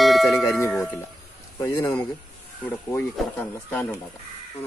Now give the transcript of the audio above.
ചൂടടിച്ചാലും കരിഞ്ഞു പോകത്തില്ല. അപ്പോൾ ഇതിനെ നമുക്ക് ഇവിടെ കോഴി കറക്കാനുള്ള സ്റ്റാൻഡ് ഉണ്ടാക്കാം.